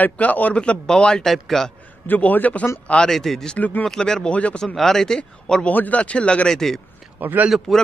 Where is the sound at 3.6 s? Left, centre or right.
Left.